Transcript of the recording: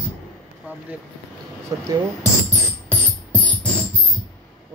आप देख सकते हो।